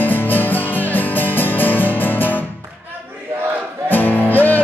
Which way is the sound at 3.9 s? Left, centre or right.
Left.